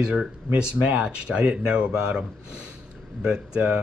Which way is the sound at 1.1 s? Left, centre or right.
Right.